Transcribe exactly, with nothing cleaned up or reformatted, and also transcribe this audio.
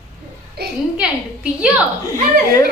ఇంకేంటి తీయో.